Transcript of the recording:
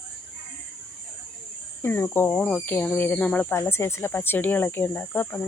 ഇനി നമുക്ക് ഓണമൊക്കെയാണ് വരുന്നത്. നമ്മൾ പല സൈസിലെ പച്ചടികളൊക്കെ ഉണ്ടാക്കും. അപ്പം.